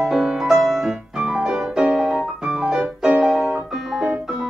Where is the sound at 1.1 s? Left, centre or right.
Centre.